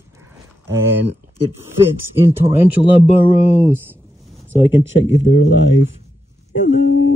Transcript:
And it fits in tarantula burrows, so I can check if they're alive. Hello.